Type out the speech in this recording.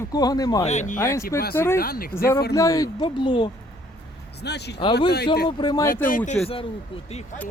В кого немає. А Я ніякі бази інспектори даних не заробляють бабло. Значить, А ви в цьому приймаєте участь. хватайте за руку тих, хто.